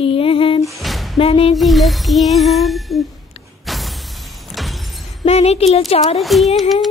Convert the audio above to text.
किए हैं, मैंने किलर किए हैं, मैंने किलर 4 किए हैं।